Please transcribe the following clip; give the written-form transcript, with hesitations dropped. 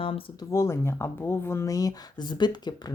Нам задоволення, або вони збитки.